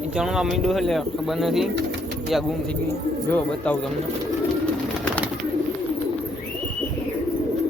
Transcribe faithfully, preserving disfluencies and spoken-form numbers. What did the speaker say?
એ ચણવા માંડ્યું એટલે ખબર નથી ક્યાં ગુમ થઈ ગયું. જો બતાવું તમને.